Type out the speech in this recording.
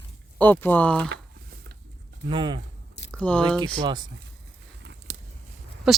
Опа! Ну, Клас. Великий класний.